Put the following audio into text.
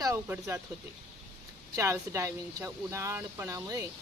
अवघड जात होते. चार्ल्स डार्विनच्या उडाणपणामुळे.